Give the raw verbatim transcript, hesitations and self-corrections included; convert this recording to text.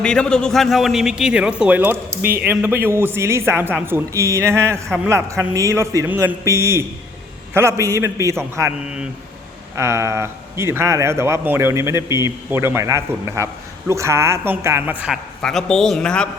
ดีท่านผู้ชมทุกท่านครับวันนี้มิกกี้เถียรถสวยรถ บี เอ็ม ดับเบิลยู Series สามสามศูนย์ อี นะฮะสำหรับคันนี้รถสีน้ำเงินปี สำหรับปีนี้เป็นปี สองพัน ยี่สิบห้า แล้วแต่ว่าโมเดลนี้ไม่ได้ปีโมเดลใหม่ล่าสุดนะครับ ลูกค้าต้องการมาขัดฝากระโปรงนะครับ